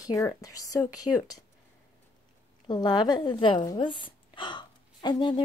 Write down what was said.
Here, they're so cute. Love those. And then